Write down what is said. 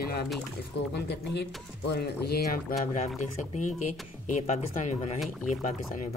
अभी इसको ओपन करते हैं और ये यहाँ पर आप देख सकते हैं कि ये पाकिस्तान में बना है, ये पाकिस्तान में।